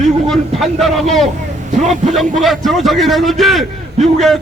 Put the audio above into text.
미국은 판단하고 트럼프 정부가 들어서게 되는지 미국의.